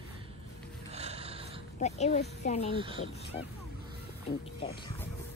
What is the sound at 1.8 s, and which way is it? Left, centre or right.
Speech, left.